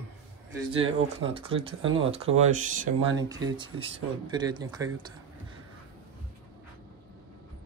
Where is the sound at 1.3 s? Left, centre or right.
Centre.